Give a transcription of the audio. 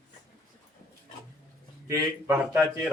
ते भारताचे.